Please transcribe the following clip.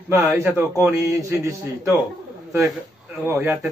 まあ医者と公認心理師とそれをやって。